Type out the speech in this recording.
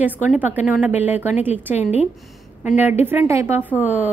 చేసుకోండి, పక్కనే ఉన్న బెల్ ఐకాన్ని క్లిక్ చేయండి. And different type of